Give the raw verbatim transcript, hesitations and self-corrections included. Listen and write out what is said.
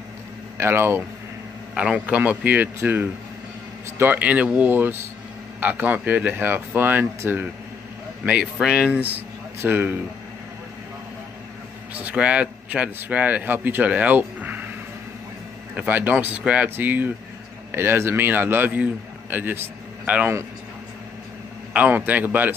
At all. I don't come up here to start any wars. I come up here to have fun, to make friends, to subscribe, try to subscribe, help each other out. If I don't subscribe to you, it doesn't mean I love you. I just, I don't, I don't think about it.